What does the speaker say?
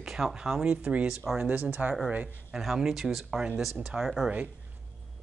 Count how many threes are in this entire array and how many twos are in this entire array.